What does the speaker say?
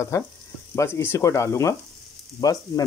था, बस इसी को डालूंगा। बस मैं।